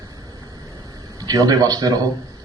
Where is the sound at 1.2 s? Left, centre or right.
Right.